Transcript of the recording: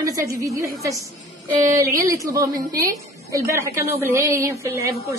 عملت هذا الفيديو حيتاش العيال اللي طلبوه مني البارحة كانوا ملهيين في اللعب وكل.